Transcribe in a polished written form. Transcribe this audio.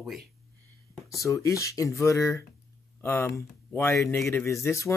Way. So each inverter wire negative is this one.